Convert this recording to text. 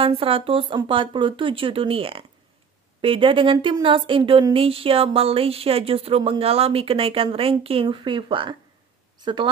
147 dunia. Beda dengan timnas Indonesia, Malaysia justru mengalami kenaikan ranking FIFA. Setelah